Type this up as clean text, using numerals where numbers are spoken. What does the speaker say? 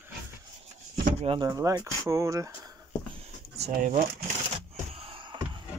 We got a leg for the table.